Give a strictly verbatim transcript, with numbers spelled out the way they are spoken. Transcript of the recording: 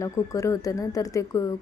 Cooker होतं ना, तर ते कु.